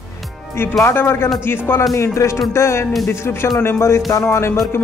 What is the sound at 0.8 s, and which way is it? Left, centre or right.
Speech, left.